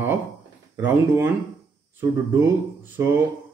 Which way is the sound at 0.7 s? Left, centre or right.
Centre.